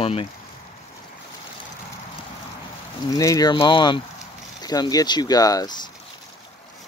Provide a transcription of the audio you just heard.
Me. You need your mom to come get you guys.